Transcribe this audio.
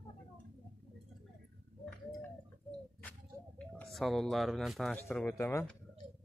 Salonlari bilan tanishtirib o'taman.